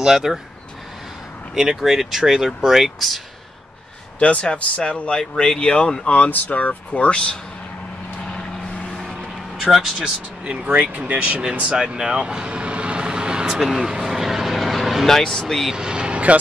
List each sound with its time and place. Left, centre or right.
0.0 s speech: centre
1.5 s speech: centre
4.2 s speech: left
6.0 s speech: left
8.2 s vehicle: left
9.6 s speech: centre
10.4 s speech: right
11.8 s speech: centre
14.0 s vehicle: centre
15.0 s speech: centre
15.7 s vehicle: right